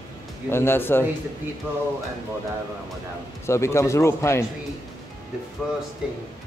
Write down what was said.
You need to replace the people and whatever and whatever. So it becomes a real pain. Actually the first thing.